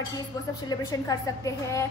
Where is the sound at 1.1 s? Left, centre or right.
Centre.